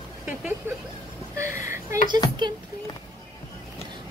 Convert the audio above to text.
I just can't wait.